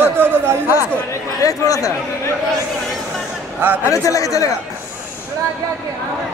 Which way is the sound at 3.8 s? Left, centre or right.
Left.